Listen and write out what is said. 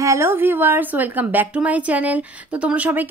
Hello viewers, welcome back to my channel. তো তোমরা সবাই